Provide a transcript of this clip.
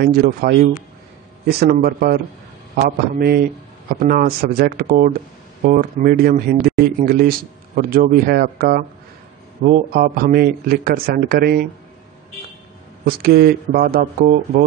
905। इस नंबर पर आप हमें अपना सब्जेक्ट कोड और मीडियम हिंदी, इंग्लिश और जो भी है आपका, वो आप हमें लिखकर सेंड करें। उसके बाद आपको बहुत।